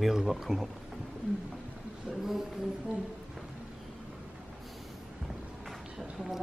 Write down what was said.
The other lot come up. Sort of wait for the thing.